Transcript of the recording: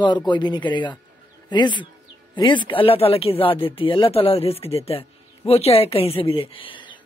और कोई भी नहीं करेगा। रिज़्क अल्लाह ताला की ज़ात देती है, अल्लाह ताला रिज़्क देता है, वो चाहे कहीं से भी दे।